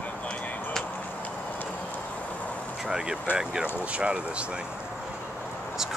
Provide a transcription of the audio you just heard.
Try to get back and get a whole shot of this thing. It's